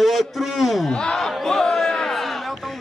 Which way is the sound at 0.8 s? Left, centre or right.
Left.